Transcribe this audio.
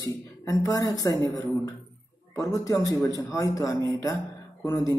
And perhaps I never would. পরবর্তী অংশে বলছেন, হয়তো আমি এটা কোনোদিন।